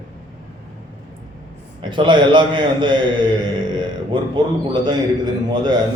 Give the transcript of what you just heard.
ஆக்சுவலாக எல்லாமே வந்து ஒரு பொருளுக்குள்ளே தான் இருக்குதுன்னும் போது.